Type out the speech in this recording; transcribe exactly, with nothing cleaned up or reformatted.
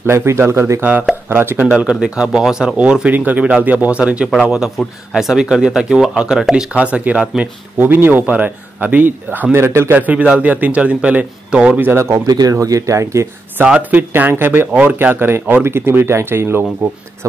Life fish डालकर देखा, रा चिकन डालकर देखा, बहुत सारा ओवर फीडिंग करके भी डाल दिया, बहुत सारा नीचे पड़ा हुआ था फूड, ऐसा भी कर दिया ताकि वो आकर एटलीस्ट खा सके रात में, वो भी नहीं हो पा रहा है। अभी हमने रेडटेल कैटफिश भी डाल दिया तीन चार दिन पहले, तो और भी ज़्यादा कॉम्प्लिकेटेड हो गई टैंक के। सात फीट टैंक है भाई, और क्या करें, और भी कितनी बड़ी टैंक चाहिए इन लोगों को।